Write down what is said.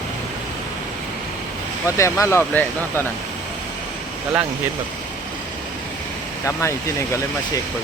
ວ່າແຕ່ມາຮອບแรกเนาะ ตอนนั้นกำลังเห็นแบบ กลับมาอีกทีหนึ่งก็เลยมาเช็คเบิ่ง.